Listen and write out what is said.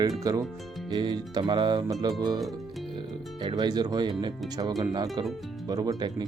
Trade કરો એ તમારા મતલબ એડવાઇઝર હોય એમને પૂછ્યા વગર ના કરો, બરોબર? ટેકનિકલ.